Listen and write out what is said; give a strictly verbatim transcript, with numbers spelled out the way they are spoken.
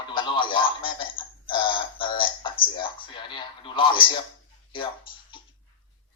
ดูรอด เสือ รอด ไม่ไม่เอ่อนั่นแหละปักเสือ เสือเนี่ยมันดูรอด เสือเชื่อมเชื่อม